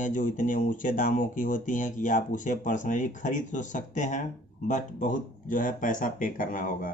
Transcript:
जो इतने ऊंचे दामों की होती हैं कि आप उसे पर्सनली खरीद तो सकते हैं, बट बहुत जो है पैसा पे करना होगा।